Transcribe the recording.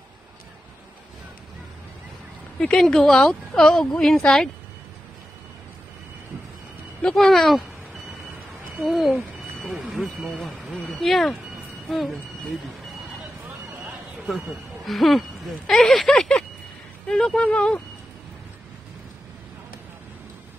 You can go out or go inside. Look, Mama. Oh. Oh. Oh, very small one. Oh, yeah. Yeah. Oh. Yeah, baby. Look, Mama. Oh.